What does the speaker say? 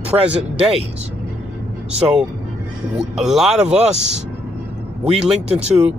Present days. So a lot of us, we linked into